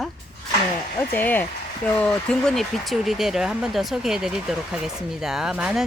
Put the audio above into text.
네, 어제 요 등군이 비치 우리대를 한 번 더 소개해 드리도록 하겠습니다. 많은